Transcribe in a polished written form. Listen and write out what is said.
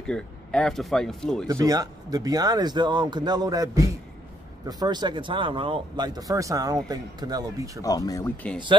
After fighting Floyd. To be honest, the Canelo that beat the first, second time, I don't like the first time. I don't think Canelo beat Triple G. Oh man, we can't.